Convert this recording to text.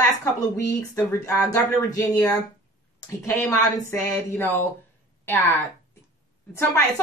Last couple of weeks, the governor of Virginia, he came out and said, you know, somebody